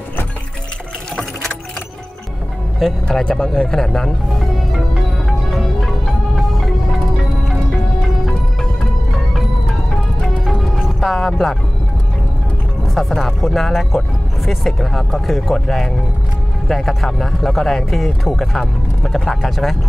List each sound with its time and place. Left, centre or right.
2.8 s speech: centre
5.5 s music: centre
10.2 s music: centre
12.8 s speech: centre